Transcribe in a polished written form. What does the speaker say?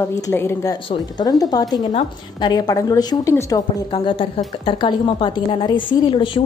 வீட்டில் இருங்க. ஸோ இதை தொடர்ந்து பார்த்தீங்கன்னா நிறைய படங்களோட ஷூட்டிங் ஸ்டாப் பண்ணியிருக்காங்க. தற்காலிகமாக பார்த்தீங்கன்னா நிறைய சீரியலோட.